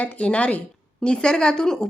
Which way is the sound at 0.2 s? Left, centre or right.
Left.